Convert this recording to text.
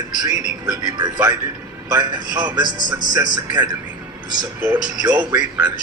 Training will be provided by Harvest Success Academy to support your weight management.